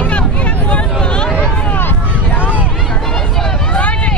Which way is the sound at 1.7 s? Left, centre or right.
Left.